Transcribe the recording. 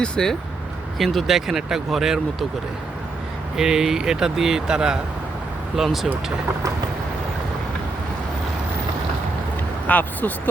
দিছে, কিন্তু দেখেন একটা ঘরের মতো করে এটা দিয়ে তারা লঞ্চে ওঠে। আফসোস তো।